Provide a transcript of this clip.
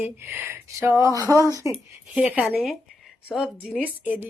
সব এখানে সব জিনিস এদিক।